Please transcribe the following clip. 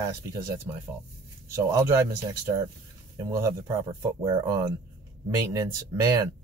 Because that's my fault. So I'll drive him his next start, and we'll have the proper footwear on. Maintenance man.